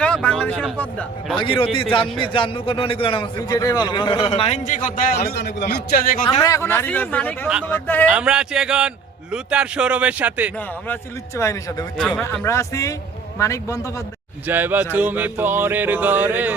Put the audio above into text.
বাংলাদেশের নাম পদ্মা। ভাগীরথী, জাহ্নবী, জাহ্নু, কোন অনেকগুলো নাম আছে। যেটাই ভালো, মাহিন যে কথা, ভারতে অনেকগুলো নাম। লুচ্চা যে কথা। আমরা এখন আছি মানিক বন্দ্যোপাধ্যায়। আমরা আছি এখন লুতার সৌরভের সাথে। না, আমরা আছি লুচ্চা বাহিনীর সাথে, বুঝছো? আমরা আছি মানিক বন্দ্যোপাধ্যায়। যাইবা তুমি পরের ঘরে।